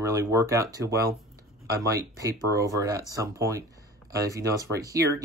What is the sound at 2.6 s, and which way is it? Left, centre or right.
Speech, centre.